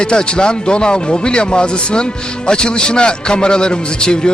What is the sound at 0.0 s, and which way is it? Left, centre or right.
Speech, left.